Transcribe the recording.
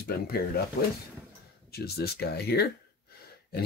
Been paired up with, which is this guy here. And